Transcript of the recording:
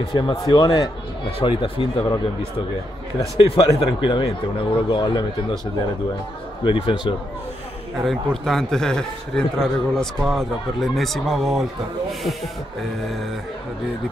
Infiammazione, la solita finta, però abbiamo visto che la sai fare tranquillamente, un Eurogol mettendo a sedere due difensori. Era importante rientrare con la squadra per l'ennesima volta.